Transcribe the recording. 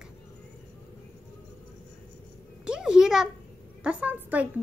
Do you hear that? That sounds like